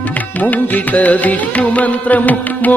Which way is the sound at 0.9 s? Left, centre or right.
Left.